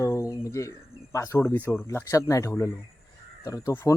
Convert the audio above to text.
म्हणजे पासवर्ड बिसवर्ड लक्षात नाही ठेवलेलो. तर तो फोन.